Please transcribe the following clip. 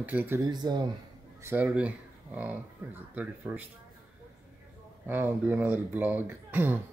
Okay, today's Saturday, what is it, 31st? I'm doing another vlog.